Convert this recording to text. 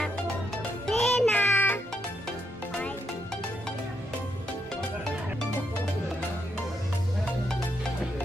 Nina. Hi.